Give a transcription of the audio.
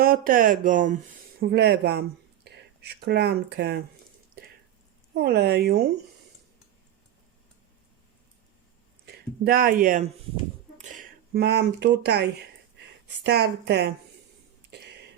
Do tego wlewam szklankę oleju. Daję, mam tutaj starte.